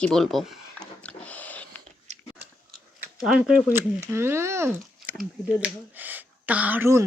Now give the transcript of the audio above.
কি বলবো, ভিডিও দেখো, দারুণ।